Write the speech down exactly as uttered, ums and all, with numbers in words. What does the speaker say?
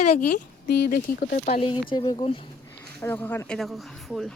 দেখি দিয়ে দেখি কোথায় পালিয়ে গেছে বেগুন। দেখো ওখানে, এ দেখো ফুল।